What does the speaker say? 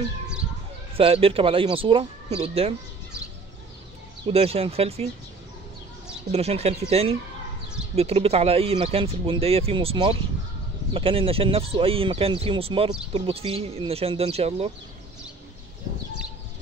فبيركب على اي ماسوره من قدام. وده نشان خلفي، وده نشان خلفي تاني، بيتربط على اي مكان في البندقية فيه مسمار، مكان النشان نفسه، اي مكان فيه مسمار تربط فيه النشان ده ان شاء الله.